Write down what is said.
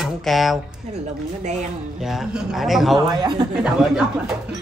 Không cao. Nó lùn nó đen. Dạ, bạn đen hù.